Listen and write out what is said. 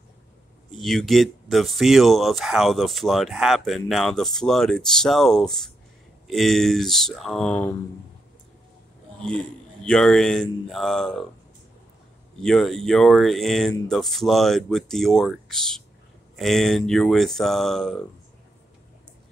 You get the feel of how the flood happened. Now, the flood itself is you're in the flood with the orcs, and you're with.